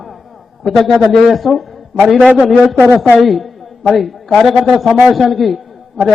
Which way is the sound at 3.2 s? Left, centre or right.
Centre.